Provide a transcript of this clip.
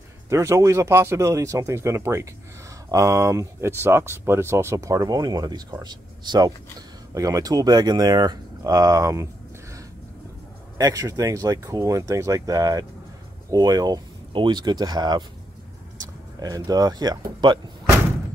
There's always a possibility something's going to break. It sucks, but it's also part of owning one of these cars. So I got my tool bag in there. Extra things like coolant, things like that, oil, always good to have. And yeah, but